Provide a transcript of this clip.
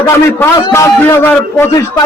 আগামী 5/5/2025।